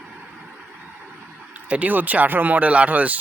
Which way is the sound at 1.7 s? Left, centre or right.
Right.